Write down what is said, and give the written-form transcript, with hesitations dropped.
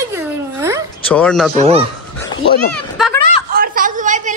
छोड़ ना तू। पकड़ो और सासू भाई।